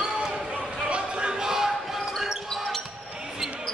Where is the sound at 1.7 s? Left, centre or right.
Centre.